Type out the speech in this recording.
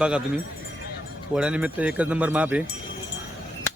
बघा तुम्ही, पोळ्यानिमित्त एकच नंबर माप आहे.